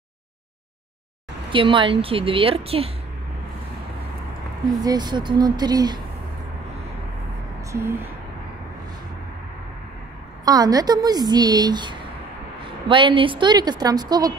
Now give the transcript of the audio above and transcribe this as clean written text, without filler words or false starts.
Такие маленькие дверки. Здесь вот внутри. А, ну это музей. Военная история Костромского.